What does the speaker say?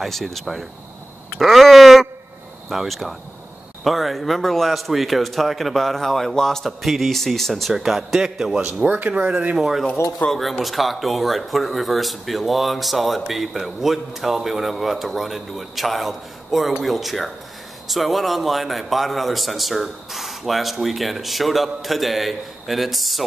I see the spider. Now he's gone. Alright, remember last week I was talking about how I lost a PDC sensor. It got dicked, it wasn't working right anymore, the whole program was cocked over, I'd put it in reverse, it'd be a long solid beep, and it wouldn't tell me when I'm about to run into a child or a wheelchair. So I went online and I bought another sensor last weekend. It showed up today, and it's so